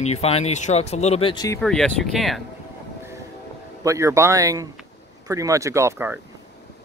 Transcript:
Can you find these trucks a little bit cheaper? Yes, you can. But you're buying pretty much a golf cart.